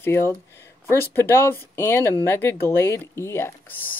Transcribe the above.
Field. Versus Pidove and a Mega Gallade EX.